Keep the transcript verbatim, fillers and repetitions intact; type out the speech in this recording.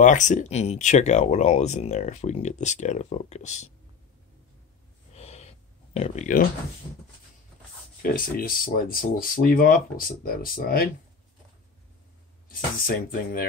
Box it and check out what all is in there if we can get this guy to focus. There we go. Okay, so you just slide this little sleeve off. We'll set that aside. This is the same thing there.